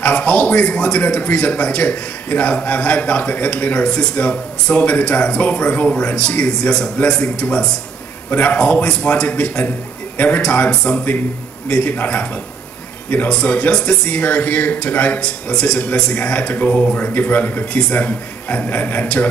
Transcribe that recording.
I've always wanted her to preach at my church. You know, I've had Dr. Etlin, her sister, so many times, over and over, and she is just a blessing to us. But I've always wanted, and every time something make it not happen. You know, so just to see her here tonight was such a blessing. I had to go over and give her a little kiss and tell her.